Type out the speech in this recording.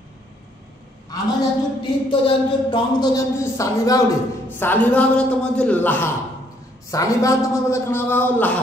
ଆମେ ଜାଣିଛୁ ଟିଥ୍ ତ ଜାଣିଛୁ, ଟଙ୍ଗ ତ ଜାଣିଛୁ, ସାଲିଭା ଗୋଟେ। ସାଲିଭା ବୋଲେ ତମର ଯେ ଲାହା। ସାଲିଭା ତମର ବୋଲେ କାଣା ହେବା? ଲାହା।